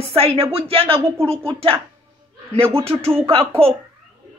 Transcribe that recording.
Musaayi ne gujja nga gukulukuta ne gututuukako.